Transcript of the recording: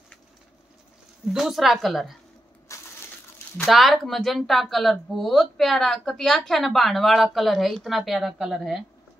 दूसरा colour dark magenta colour, बहुत प्यारा, कति आंख्यां ने भाण वाला कलर है, इतना प्यारा कलर है।